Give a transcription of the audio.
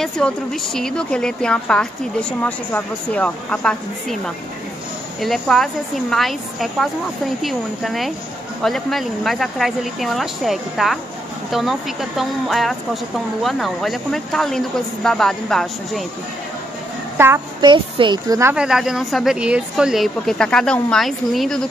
Esse outro vestido, que ele tem uma parte, deixa eu mostrar pra você, ó, a parte de cima. Ele é quase assim, mais, é quase uma frente única, né? Olha como é lindo, mas atrás ele tem um elastec, tá? Então não fica tão, as costas tão nua, não. Olha como é que tá lindo com esses babados embaixo, gente. Tá perfeito. Na verdade, eu não saberia escolher, porque tá cada um mais lindo do